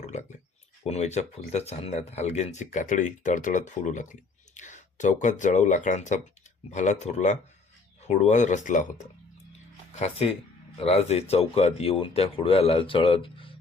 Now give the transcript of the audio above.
लागले. पुनवेच्या फुलत्या चांदण्यात हलग्यांची कातडी तडतडत फुलू लागली. चौकात जळाऊ लाकडांचा भला थोरला हुडवा रचला होता. खासे राजे चौकात येऊन त्या हुडव्याला जळत.